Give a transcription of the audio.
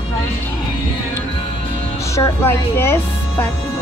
Shirt like this, but